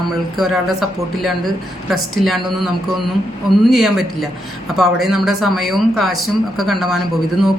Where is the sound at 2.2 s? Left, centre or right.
Centre.